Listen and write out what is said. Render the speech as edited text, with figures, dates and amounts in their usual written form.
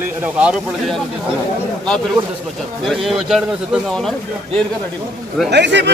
ఒక ఆరోపణలు చేయాలని నా పేరు కూడా తీసుకొచ్చారు. నేను ఏ విచారణకు సిద్ధంగా ఉన్నాను, దేనికైనా రెడీగా ఉన్నాను.